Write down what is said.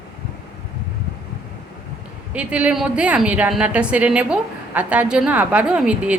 এই তেলের মধ্যে আমি রান্নাটা সেরে নেব। আর তার জন্য আবারও আমি দিয়ে